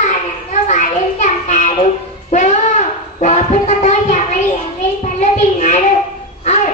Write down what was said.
బాణంతో వాలిని చంపాడు. ఓ ఓపికతో శబరి ఎంగిలి పళ్ళు తిన్నాడు.